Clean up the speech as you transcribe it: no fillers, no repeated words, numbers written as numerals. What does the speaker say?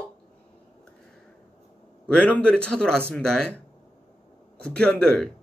외놈들이 쳐들어왔습니다. 국회의원들.